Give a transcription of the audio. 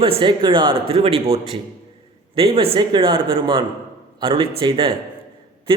சேக்கிழார் திருவடி போற்றி. தெய்வ சேக்கிழார் பெருமான் அருளிச் செய்த.